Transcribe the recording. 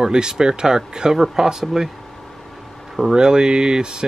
Or at least spare tire cover possibly. Pirelli.